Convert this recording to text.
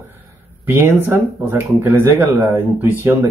Piensan, o sea, con que les llega la intuición de